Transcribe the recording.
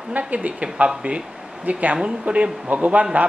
আপনাকে দেখে ভাববে যে কেমন করে ভগবান লাভ।